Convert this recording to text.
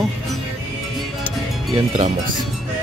Y entramos.